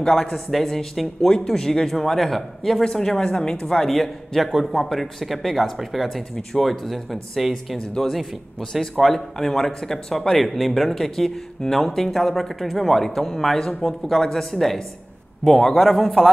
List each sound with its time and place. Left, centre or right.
0.0 s a man's voice: centre
3.8 s a man's voice: centre